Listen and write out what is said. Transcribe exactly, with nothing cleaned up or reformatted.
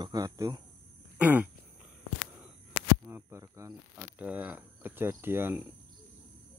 Wabarakatuh. Mengabarkan ada kejadian.